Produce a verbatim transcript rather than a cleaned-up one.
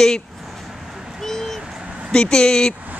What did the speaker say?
Beep. Beep beep.